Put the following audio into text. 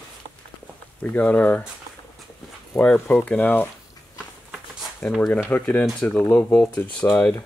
We got our wire poking out, and we're going to hook it into the low voltage side.